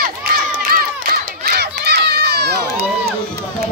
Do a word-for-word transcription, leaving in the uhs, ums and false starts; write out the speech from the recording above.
Wow.